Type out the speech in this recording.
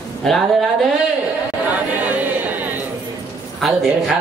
राधे राधे। आज धेरै।